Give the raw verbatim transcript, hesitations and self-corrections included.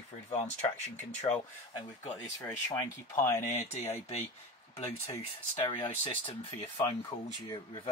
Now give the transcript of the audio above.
Advanced traction control, and we've got this very swanky Pioneer D A B Bluetooth stereo system for your phone calls, your reverse.